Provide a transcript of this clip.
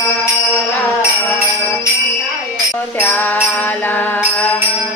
त्याला.